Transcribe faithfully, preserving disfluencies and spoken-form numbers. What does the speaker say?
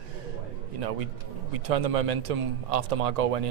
You know, we we turned the momentum after my goal went in.